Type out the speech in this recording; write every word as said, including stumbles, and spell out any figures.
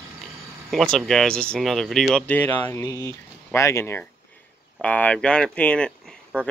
What's up, guys? This is another video update on the wagon here. Uh, I've got it painted, broke.